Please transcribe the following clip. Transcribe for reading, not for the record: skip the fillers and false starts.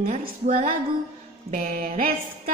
Dengar sebuah lagu. Beres.